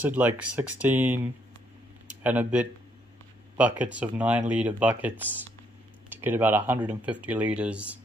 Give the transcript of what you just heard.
Did like 16 and a bit buckets of 9-liter buckets to get about 150 liters.